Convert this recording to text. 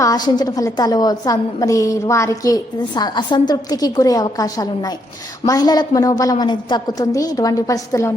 ఆశించిన ఫలితాలు మరి వారికి అసంతృప్తికి గురే అవకాశాలు ఉన్నాయి. మహిళలకు మనోబలం అనేది తగ్గుతుంది. ఇటువంటి పరిస్థితుల్లో.